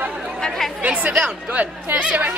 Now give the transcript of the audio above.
Okay. Then sit down. Go ahead. Can I sit right here?